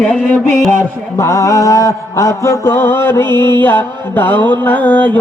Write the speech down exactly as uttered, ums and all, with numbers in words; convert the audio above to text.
মা আপ করিয়া দাও না।